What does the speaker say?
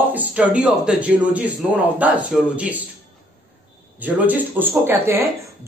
Of study of the geology is known of the geologist. Geologist उसको कहते हैं।